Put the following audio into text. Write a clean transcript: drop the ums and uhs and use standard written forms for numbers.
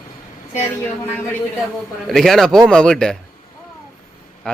சரியோ, நாங்கள் வீட்டை போகிறோம். ரிஹானா போமா வீட்டை?